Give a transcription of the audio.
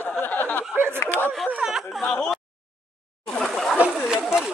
やっぱり。